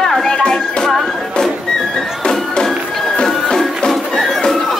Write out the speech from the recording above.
お願いします。